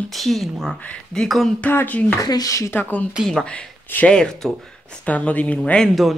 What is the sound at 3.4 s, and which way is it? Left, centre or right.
Speech, left.